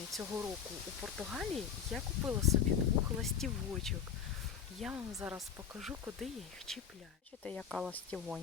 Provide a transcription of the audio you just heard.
Цього року у Португалії я купила собі двох ластівочок. Я вам зараз покажу, куди я їх чіпляю. Бачите, яка ластівонь.